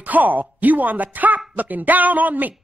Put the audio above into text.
Call you on the top looking down on me.